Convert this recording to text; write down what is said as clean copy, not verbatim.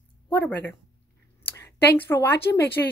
Whataburger. Thanks for watching. Make sure you